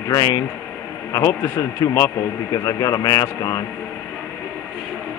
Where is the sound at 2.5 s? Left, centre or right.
Left.